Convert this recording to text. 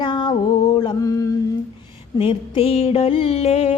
നിർത്തിയിടൊല്ലേ.